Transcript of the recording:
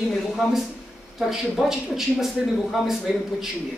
Вухами, так що бачить очима своїми, вухами своїми почує.